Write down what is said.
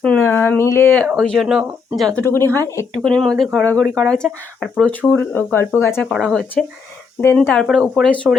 মিলে ওই জন্য যতটুকুনি হয় একটুকুনির মধ্যে ঘোরাঘুরি করা হচ্ছে আর প্রচুর গল্প গাছা করা হচ্ছে। দেন তারপরে উপরে স্টোরে।